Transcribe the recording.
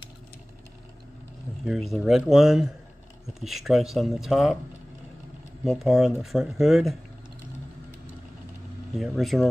Here's the red one with the stripes on the top, Mopar on the front hood, the original